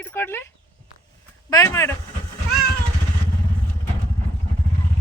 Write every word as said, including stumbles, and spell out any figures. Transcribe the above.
ಇಟ್ಕೊಡ್ಲಿ, ಬಾಯ್ ಮಾಡು.